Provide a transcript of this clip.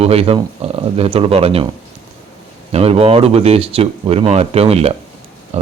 ഹൈസം അദ്ദേഹത്തോട് പറഞ്ഞു, ഞാൻ ഒരുപാട് ഉപദേശിച്ചു, ഒരു മാറ്റവുമില്ല.